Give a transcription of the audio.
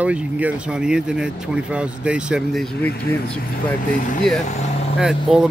You can get us on the internet 24 hours a day, 7 days a week, 365 days a year at